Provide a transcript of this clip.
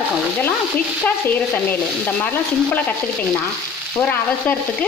இருக்கும். இதெல்லாம் குயிக்காக செய்கிற சமையல். இந்த மாதிரிலாம் சிம்பிளாக கற்றுக்கிட்டிங்கன்னா ஒரு அவசரத்துக்கு.